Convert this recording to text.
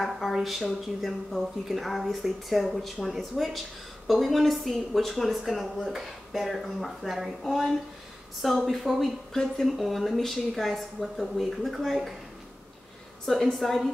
I've already showed you them both. You can obviously tell which one is which, but we want to see which one is going to look better or more flattering on. So before we put them on, let me show you guys what the wig looked like. So inside you